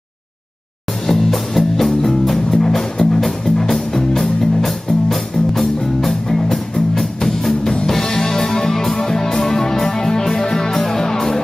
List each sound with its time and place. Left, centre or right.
1.0 s music: centre